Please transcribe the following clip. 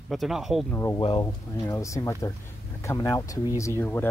But they're not holding real well. You know, they seem like they're coming out too easy.